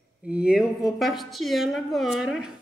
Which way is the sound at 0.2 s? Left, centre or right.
Centre.